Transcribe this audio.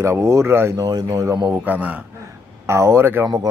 Burra y no íbamos a buscar nada. Ahora que vamos.